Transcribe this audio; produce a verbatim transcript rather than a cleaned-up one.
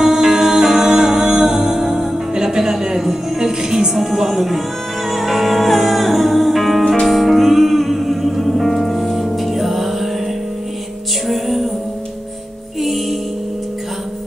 Elle appelle à l'aide, elle crie sans pouvoir nommer. Pure and true feet.